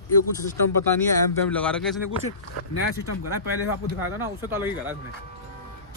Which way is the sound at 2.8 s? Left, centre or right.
Left.